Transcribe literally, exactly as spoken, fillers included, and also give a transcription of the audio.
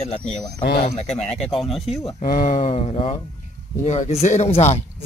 Chênh lệch nhiều à. À. Là cây mẹ cây con nhỏ xíu à. À, đó. Nhưng mà cái rễ nó cũng dài.